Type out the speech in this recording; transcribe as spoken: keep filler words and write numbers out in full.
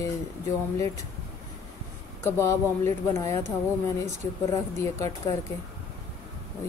जो ऑमलेट कबाब ऑमलेट बनाया था वो मैंने इसके ऊपर रख दिया कट करके।